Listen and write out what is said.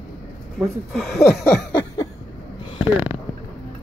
Where's the toothpick? Here.